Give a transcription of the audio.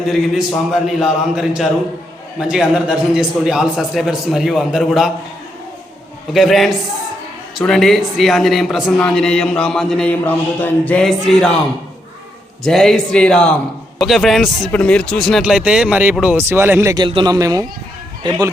జరిగింది. స్వామివారిని ఇలా అలంకరించారు. మంచిగా అందరు దర్శనం చేసుకోండి, ఆల్ సబ్స్క్రైబర్స్ మరియు అందరు కూడా. ఓకే ఫ్రెండ్స్, చూడండి, శ్రీ ఆంజనేయం ప్రసన్నాంజనేయం రామాంజనేయం రామదూత, జై శ్రీరామ్, జై శ్రీరామ్. ఓకే ఫ్రెండ్స్, ఇప్పుడు మీరు చూసినట్లయితే మరి ఇప్పుడు శివాలయంలోకి వెళ్తున్నాం మేము టెంపుల్.